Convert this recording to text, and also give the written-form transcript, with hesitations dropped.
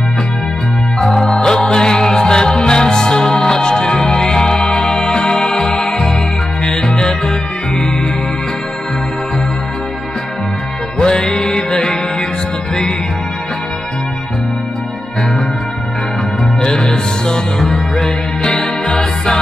The things that meant so much to me can never be the way they used to be in the summer rain. In the